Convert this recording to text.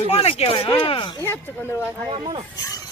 કોને કહેવાય? હા.